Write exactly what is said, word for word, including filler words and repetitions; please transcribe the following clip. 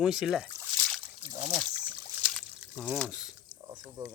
Muy sila. Vamos. Vamos.